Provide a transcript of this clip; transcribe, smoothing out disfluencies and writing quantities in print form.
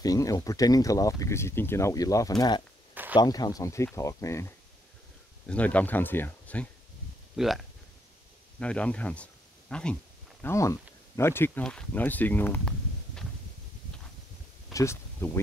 Or pretending to laugh because you think you know what you're laughing at. Dumb cunts on TikTok, man. There's no dumb cunts here. See? Look at that. No dumb cunts. Nothing. No one. No TikTok. No signal. Just the wind.